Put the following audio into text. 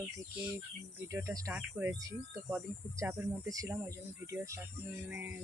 থেকে ভিডিওটা স্টার্ট করেছি। তো কদিন খুব চাপের মধ্যে ছিলাম, ওই জন্য ভিডিও স্টার্ট মানে।